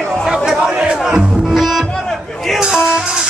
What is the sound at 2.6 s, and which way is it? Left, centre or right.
Music, centre.